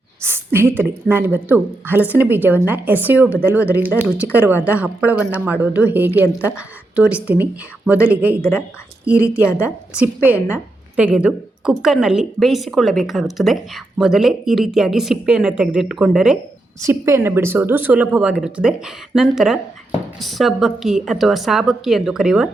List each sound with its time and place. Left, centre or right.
0.2 s a woman's voice: centre
8.4 s a woman's voice: centre
9.1 s a woman's voice: centre
10.3 s a woman's voice: centre
10.9 s a woman's voice: centre